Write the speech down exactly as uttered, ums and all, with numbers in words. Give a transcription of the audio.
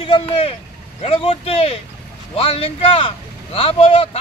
విడగొట్టి వాళ్ళు ఇంకా రాబోయే.